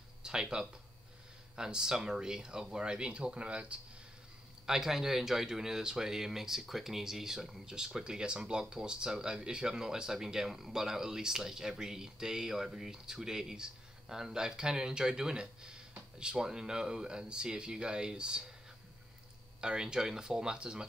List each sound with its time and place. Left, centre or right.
0.2 s speech: centre
4.6 s speech: centre
19.6 s speech: right